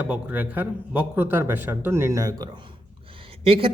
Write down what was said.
বক্ররেখার বক্রতার ব্যাসার্ধ নির্ণয় করো। এক্ষেত্রে।